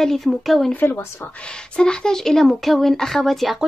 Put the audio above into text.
ثالث مكون في الوصفة. سنحتاج إلى مكون أخواتي أقول.